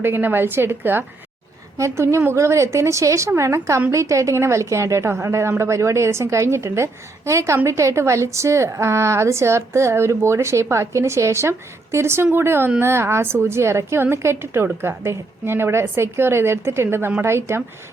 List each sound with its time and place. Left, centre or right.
0.0 s a woman's voice: right